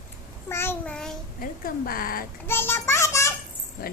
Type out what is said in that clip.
Bye bye. Welcome back.